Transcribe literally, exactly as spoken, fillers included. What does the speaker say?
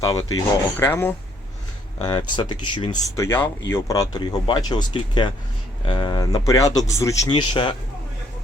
Ставити його окремо. Е, Все-таки, що він стояв і оператор його бачив, оскільки е, на порядок зручніше.